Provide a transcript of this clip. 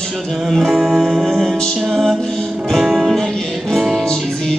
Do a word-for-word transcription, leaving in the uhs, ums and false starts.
شدم امشب، بمون اگه بری چیزی.